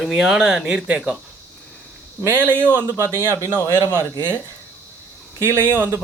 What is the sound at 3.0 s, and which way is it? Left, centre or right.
Speech, right.